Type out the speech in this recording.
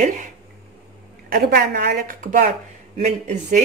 ملح، 4 معالق كبار من الزيت.